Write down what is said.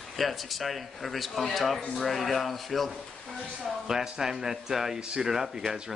Yeah, it's exciting. Everybody's pumped up and we're ready to get out on the field. Last time that you suited up, you guys were